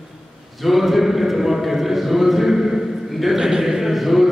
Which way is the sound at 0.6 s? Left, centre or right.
Centre.